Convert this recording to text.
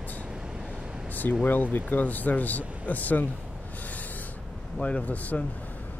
See well because there's a sun, light of the sun.